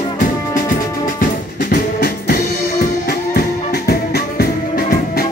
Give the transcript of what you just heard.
(no speech)